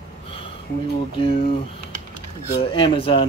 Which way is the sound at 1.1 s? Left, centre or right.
Centre.